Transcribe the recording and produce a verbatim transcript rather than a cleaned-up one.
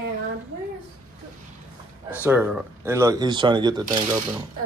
And where's the, uh, Sir, and look, he's trying to get the thing open.